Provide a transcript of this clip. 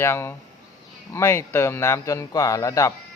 ยัง ไม่เติมน้ำจนกว่าระดับ